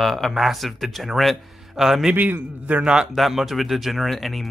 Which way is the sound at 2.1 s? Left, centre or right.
Right.